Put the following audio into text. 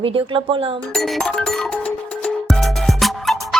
வீடியோக்குள்ளே போகலாம்.